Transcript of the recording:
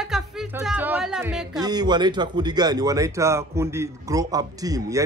Filter wala makeup. Hii wanaita kundi gani? Wanaita kundi Grow Up Team.